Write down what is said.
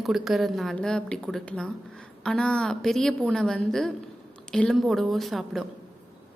கொடுக்கறதுனால அப்படி கொடுக்கலாம். ஆனால் பெரிய பூனை வந்து எலும்போடவும் சாப்பிடும்.